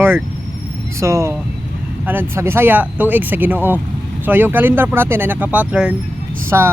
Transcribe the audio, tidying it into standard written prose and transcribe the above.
Lord. So, ano, sa Bisaya, tuig sa Ginoo. So, yung kalendar po natin ay nakapattern sa